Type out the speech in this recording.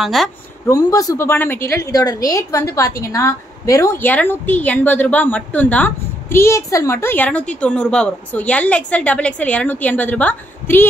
ரொம்ப சூப்பரான மெட்டீரியல். இதோட ரேட் வந்து பார்த்தீங்கன்னா வெறும் 280 ரூபாய் மட்டும்தான். 3XL மட்டும் 290 ரூபாய் வரும். So L XL double XL 280 ரூபாய். 3.